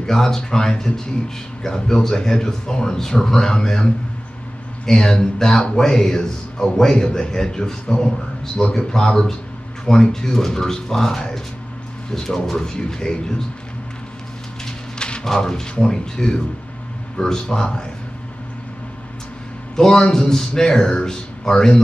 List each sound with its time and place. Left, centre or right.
0.0 s a man's voice: centre
15.0 s a sound: left
15.2 s a man's voice: centre
19.7 s a man's voice: centre